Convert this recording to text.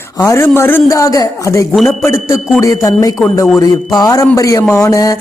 அருமருந்தாக அதை குணப்படுத்தக்கூடிய தன்மை கொண்ட ஒரு பாரம்பரியமான.